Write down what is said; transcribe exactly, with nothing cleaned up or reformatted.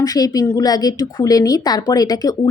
সেই পিনগুলো আগে একটু খুলে নিই, তারপর এটাকে।